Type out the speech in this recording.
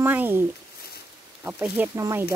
ไม้ เอาไปเฮ็ดหน่อไม้ด